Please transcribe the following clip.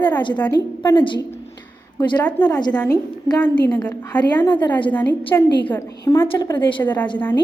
ರಾಜಧಾನಿ ಪಣಜಿ. ಗುಜರಾತ್ನ ರಾಜಧಾನಿ ಗಾಂಧಿನಗರ್. ಹರಿಯಾಣದ ರಾಜಧಾನಿ ಚಂಡೀಗಢ. ಹಿಮಾಚಲ ಪ್ರದೇಶದ ರಾಜಧಾನಿ.